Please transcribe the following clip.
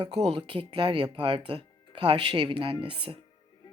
Kakaolu kekler yapardı karşı evin annesi.